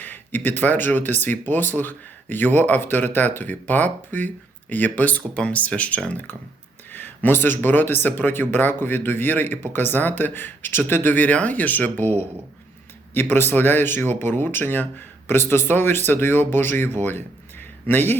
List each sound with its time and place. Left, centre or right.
0.0 s speech: left
6.9 s speech: left
13.1 s speech: left